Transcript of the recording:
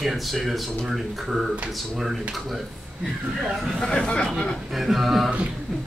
Can't say that's a learning curve, it's a learning cliff. And